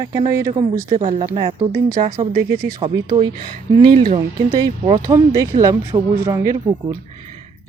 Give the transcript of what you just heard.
কেন এরকম বুঝতে পারলাম না। এতদিন যা সব দেখেছি সবই তো ওই নীল রং, কিন্তু এই প্রথম দেখলাম সবুজ রঙের পুকুর।